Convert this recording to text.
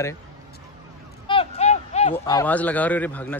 वो आवाज़ लगा रहे हो भागना।